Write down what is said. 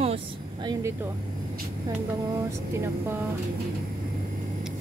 Ayun dito. Ayun, bangus, tinapa.